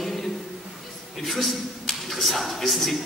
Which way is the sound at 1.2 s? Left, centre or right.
Centre.